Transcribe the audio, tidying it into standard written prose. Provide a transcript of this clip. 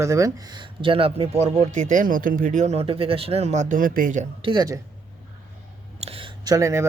দেবেন, যেন আপনি পরবর্তীতে নতুন ভিডিও নোটিফিকেশানের মাধ্যমে পেয়ে যান। ঠিক আছে, চলেন এবার।